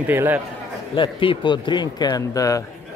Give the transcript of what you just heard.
They let people drink and